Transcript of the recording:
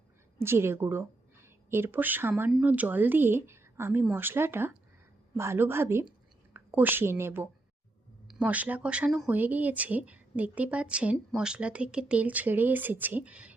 জিরে গুঁড়ো। এরপর সামান্য জল দিয়ে আমি মশলাটা ভালোভাবে কষিয়ে নেব। মশলা কষানো হয়ে গিয়েছে, দেখতে পাচ্ছেন মশলা থেকে তেল ছেড়ে এসেছে।